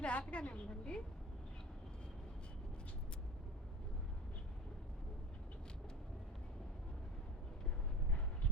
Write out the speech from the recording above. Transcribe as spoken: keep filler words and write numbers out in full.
లేతగానే ఉందండి.